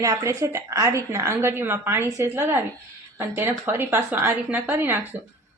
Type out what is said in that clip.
આપણે છે તે આ રીતના આંગળીઓમાં પાણી સેજ લગાવી અને તેને ફરી પાછું આ રીતના કરી નાખશું.